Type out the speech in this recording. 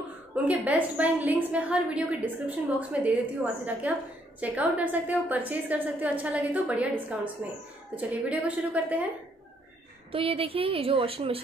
उनके best buying links मैं हर video के डिस्क्रिप्शन बॉक्स में दे देती हूँ, वहाँ से जाके आप चेकआउट कर सकते हो, परचेज कर सकते हो, अच्छा लगे तो बढ़िया डिस्काउंट्स में। तो चलिए वीडियो को शुरू करते हैं। तो ये देखिए, ये जो वॉशिंग मशीन